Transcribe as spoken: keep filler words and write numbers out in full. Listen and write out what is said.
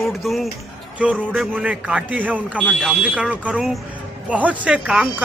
Road दूं, जो रोडें मैंने काटी है उनका मैं डामरीकरण करूं, बहुत से काम कर।